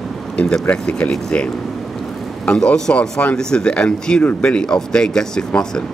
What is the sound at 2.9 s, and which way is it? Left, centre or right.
Speech, left.